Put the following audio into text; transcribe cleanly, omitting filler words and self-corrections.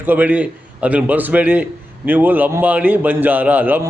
ಇಟ್ಕೋಬೇಡಿ, ಅದನ್ನು ಬಳಸಬೇಡಿ. ನೀವು ಲಂಬಾಣಿ ಬಂಜಾರ.